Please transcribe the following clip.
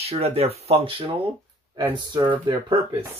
Sure that they're functional and serve their purpose.